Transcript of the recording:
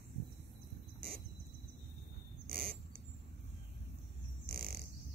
(no speech)